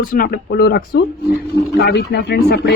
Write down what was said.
આપણે પોલો રાખશું. તો આવી રીતના ફ્રેન્ડ્સ, આપણે.